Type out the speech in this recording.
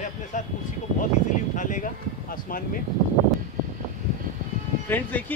अपने साथ कुर्सी को बहुत इजीली उठा लेगा आसमान में। फ्रेंड्स देखिए।